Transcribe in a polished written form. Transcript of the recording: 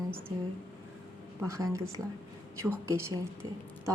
Baxın qızlar, çox qəşəngdir.